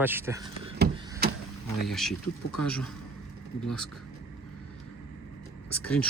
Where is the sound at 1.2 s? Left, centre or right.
Right.